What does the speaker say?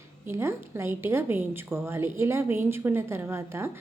ఇలా లైట్గా వేయించుకోవాలి. ఇలా వేయించుకున్న తర్వాత.